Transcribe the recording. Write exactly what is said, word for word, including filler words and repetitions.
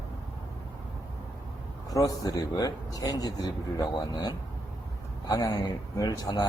크로스 드리블, 체인지 드리블이라고 하는 방향을 전환.